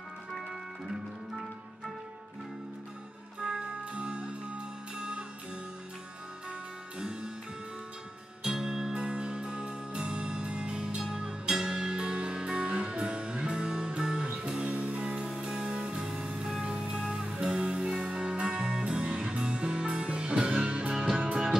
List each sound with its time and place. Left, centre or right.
3.3 s music: right
8.5 s music: centre
14.3 s music: right
15.2 s music: centre
20.9 s music: centre